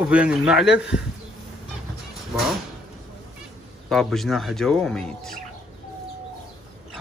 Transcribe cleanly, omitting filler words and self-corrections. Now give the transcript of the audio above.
وبين المعلف طاب جناحه جوا وميت.